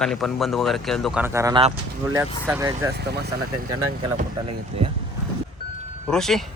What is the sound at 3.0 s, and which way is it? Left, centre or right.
Speech, right.